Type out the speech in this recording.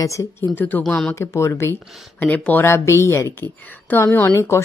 গেছে, কিন্তু তবু আমাকে পরবেই, মানে পরাবেই আর কি। তো আমি অনেক কষ্ট।